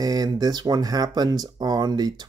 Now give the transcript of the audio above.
And this one happens on the